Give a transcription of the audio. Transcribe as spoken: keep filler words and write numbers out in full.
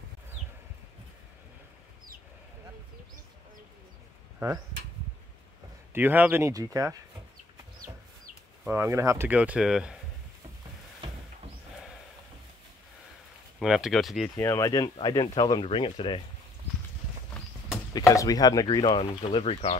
Huh? Do you have any GCash? Well, I'm gonna have to go to I'm gonna have to go to the A T M. I didn't I didn't tell them to bring it today because we hadn't agreed on delivery costs.